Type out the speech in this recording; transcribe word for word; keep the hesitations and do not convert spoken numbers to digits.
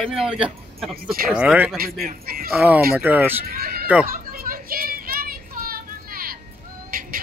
Let me know when to go. That was the worst thing All right. I've ever did. Oh my gosh. Go.